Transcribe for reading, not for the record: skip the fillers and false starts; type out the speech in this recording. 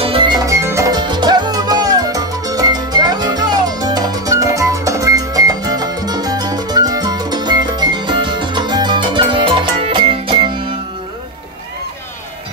Segundo. Segundo.